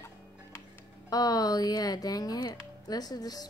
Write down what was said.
Oh yeah, dang it. This is the